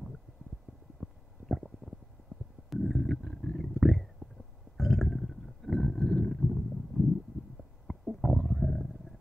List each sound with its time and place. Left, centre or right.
1.0 s stomach rumble: centre
2.7 s stomach rumble: centre
6.2 s a sound: centre
7.8 s stomach rumble: centre